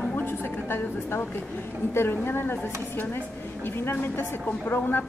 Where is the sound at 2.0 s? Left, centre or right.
Left.